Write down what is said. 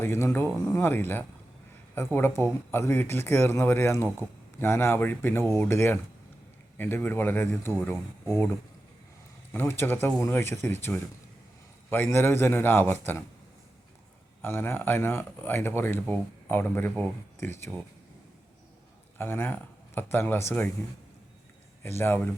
അറിയുന്നുണ്ടോ എന്നൊന്നും അറിയില്ല. അത് കൂടെ പോവും. അത് വീട്ടിൽ കയറുന്നവരെ ഞാൻ നോക്കും. ഞാൻ ആ വഴി പിന്നെ ഓടുകയാണ്. എന്റെ വീട് വളരെയധികം ദൂരമാണ്. ഓടും. അങ്ങനെ ഉച്ചക്കത്തെ ഊണ് കഴിച്ച് തിരിച്ച് വരും. വൈകുന്നേരം ഇത് തന്നെ ഒരു ആവർത്തനം. അങ്ങനെ അതിന്റെ പുറകിൽ പോവും, അവിടം വരെ പോവും, തിരിച്ച് പോവും. അങ്ങനെ 10-ാം ക്ലാസ് കഴിഞ്ഞ് എല്ലാവരും.